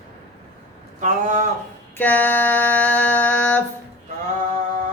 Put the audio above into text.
Calf. Calf. Calf.